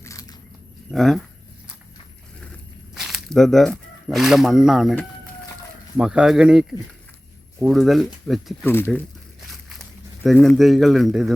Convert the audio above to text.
ഇത് നല്ല മണ്ണാണ്. മഹാഗണി കൂടുതൽ വെച്ചിട്ടുണ്ട്. തെങ്ങും തൈകളുണ്ട്. ഇത്.